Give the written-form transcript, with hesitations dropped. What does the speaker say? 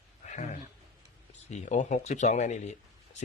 5 4 โอ้ 62 แม่นอีหลี